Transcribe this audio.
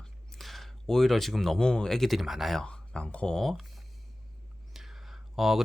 오히려 지금 너무 애기들이 많아요. 많고.